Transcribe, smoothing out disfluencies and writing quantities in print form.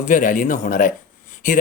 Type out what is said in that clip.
भव्य रॅलीनं होणार आहे. ही.